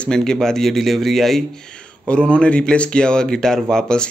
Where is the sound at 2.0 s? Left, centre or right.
Centre.